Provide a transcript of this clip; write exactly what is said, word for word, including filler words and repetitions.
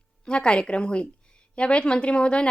हा कार्यक्रम होईल. यावेळेत मंत्री महोदय.